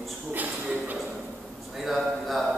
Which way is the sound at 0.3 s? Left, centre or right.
Right.